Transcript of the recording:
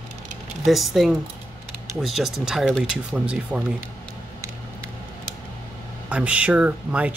This thing was just entirely too flimsy for me. I'm sure my